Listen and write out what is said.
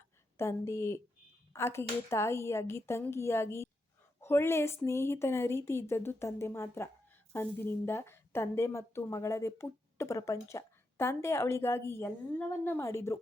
ತಂದೆ ಆಕೆಗೆ ತಾಯಿಯಾಗಿ, ತಂಗಿಯಾಗಿ, ಒಳ್ಳೆಯ ಸ್ನೇಹಿತನ ರೀತಿ ಇದ್ದದ್ದು ತಂದೆ ಮಾತ್ರ. ಅಂದಿನಿಂದ ತಂದೆ ಮತ್ತು ಮಗಳದೇ ಪುಟ್ಟ ಪ್ರಪಂಚ. ತಂದೆ ಅವಳಿಗಾಗಿ ಎಲ್ಲವನ್ನ ಮಾಡಿದರು.